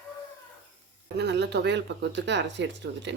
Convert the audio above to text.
நல்லா துவையல் பக்குவத்துக்கு அரைச்சி எடுத்துகிட்டு வந்துட்டேன்.